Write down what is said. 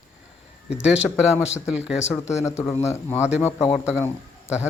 വിദ്വേഷ പരാമർശത്തിൽ കേസെടുത്തതിനെത്തുടർന്ന് മാധ്യമപ്രവർത്തകനും.